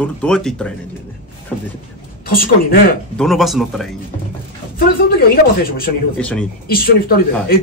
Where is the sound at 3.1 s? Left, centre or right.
Centre.